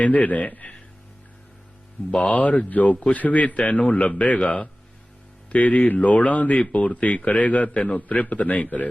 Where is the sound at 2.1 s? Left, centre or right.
Left.